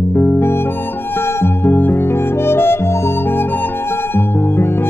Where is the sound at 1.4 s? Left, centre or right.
Left.